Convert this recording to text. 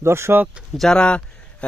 দর্শক, যারা